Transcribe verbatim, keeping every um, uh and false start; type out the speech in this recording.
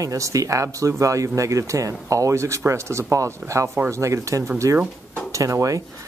Minus the absolute value of negative ten, always expressed as a positive. How far is negative ten from zero? ten away.